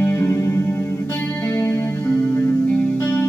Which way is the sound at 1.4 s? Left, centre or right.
Left.